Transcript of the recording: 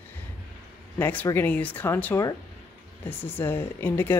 Next, we're going to use contour. This is a indigo.